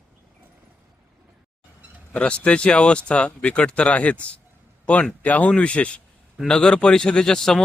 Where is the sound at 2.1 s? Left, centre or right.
Centre.